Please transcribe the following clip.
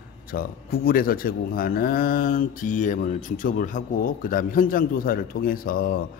구글에서 제공하는 DEM을 중첩을 하고 그 다음에 현장 조사를 통해서.